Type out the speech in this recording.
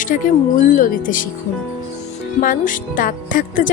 মানুষটাকে মূল্য দিতে শিখুন। মানুষ দাঁত থাকতে।